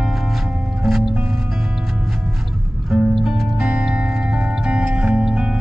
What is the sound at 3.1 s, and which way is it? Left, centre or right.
Music, centre.